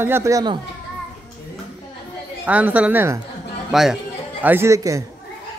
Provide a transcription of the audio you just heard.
Ya, todavía no. Ah, no está la nena. Vaya. Ahí sí de qué.